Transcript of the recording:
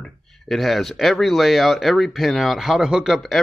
It has every layout, every pinout, how to hook up